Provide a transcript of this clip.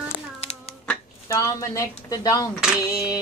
Dominic the donkey.